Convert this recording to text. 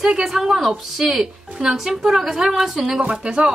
색에 상관없이 그냥 심플하게 사용할 수 있는 것 같아서.